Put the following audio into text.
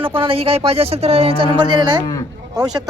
कोणाला ही गाय पाहिजे असेल तर यांचा नंबर दिलेला आहे, पाहू शकता.